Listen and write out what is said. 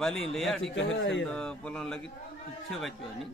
ᱵᱟᱹᱞᱤᱧ ᱞᱟᱹᱭᱟ, ᱟᱹᱰᱤ ᱜᱟᱹᱦᱤᱨ ᱥᱮᱱ ᱫᱚ ᱵᱚᱞᱚᱱ ᱞᱟᱹᱜᱤᱫ ᱤᱪᱪᱷᱟᱹ ᱵᱟᱹᱪᱩᱜ ᱟᱹᱱᱤᱡ᱾